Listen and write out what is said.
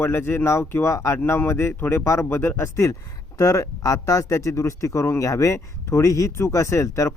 वडिलाचे नाव किंवा आडनावामध्ये थोडेफार बदल असतील तर आताच त्याची दुरुस्ती करून घ्यावे. थोडीही चूक असेल तर.